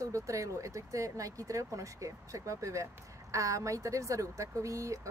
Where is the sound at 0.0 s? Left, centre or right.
Right.